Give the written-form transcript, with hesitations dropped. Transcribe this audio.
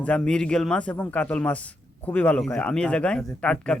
যা মৃগেল মাছ এবং কাতল মাছ খুবই ভালো খায়। আমি এই জায়গায় টাটকা।